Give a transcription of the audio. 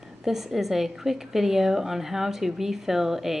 This is a quick video on how to refill a